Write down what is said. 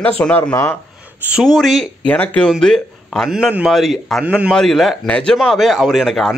என்ன சொன்னார்னா, சூரி எனக்கு வந்து அண்ணன் மாதிரி இல்லை, நிஜமாவே அவர் எனக்கு.